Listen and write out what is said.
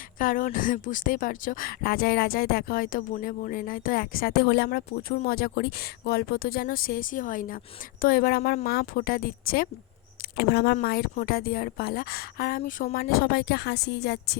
কারণ বুঝতেই পারছো, রাজায় রাজায় দেখা হয় তো বনে বনে নয়। তো একসাথে হলে আমরা প্রচুর মজা করি, গল্প তো যেন শেষই হয় না। তো এবার আমার মা ফোঁটা দিচ্ছে, এবার আমার মায়ের ফোঁটা দেওয়ার পালা, আর আমি সমানে সবাইকে হাসিয়ে যাচ্ছি।